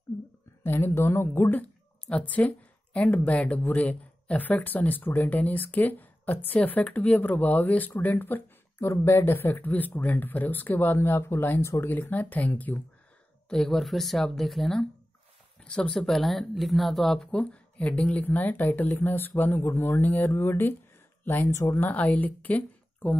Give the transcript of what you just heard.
यानी दोनों गुड अच्छे एंड बैड बुरे, effects on student, यानी इसके अच्छे इफेक्ट भी है, प्रभाव भी है स्टूडेंट पर, और बैड इफेक्ट भी स्टूडेंट पर है। उसके बाद में आपको लाइन छोड़ के लिखना है thank you. तो एक बार फिर से आप देख लेना। सबसे पहला है लिखना तो आपको हेडिंग लिखना है, टाइटल लिखना है, उसके बाद में good morning everybody, line छोड़ना आई लिख के।